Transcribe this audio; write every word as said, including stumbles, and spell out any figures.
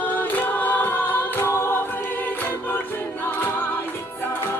Новий день починається.